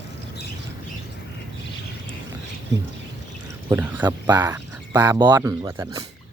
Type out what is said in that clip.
พุ่นนะครับ ปลาบอนว่าซั่น